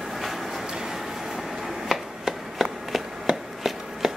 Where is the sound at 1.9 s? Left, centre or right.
Centre.